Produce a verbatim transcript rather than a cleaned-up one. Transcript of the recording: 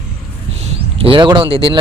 ఇక్కడ కూడా ఉంది. దీనిలో.